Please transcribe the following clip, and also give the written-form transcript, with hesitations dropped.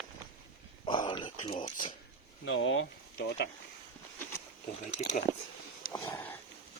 Ale kloc. No, to tak. To będzie kloc.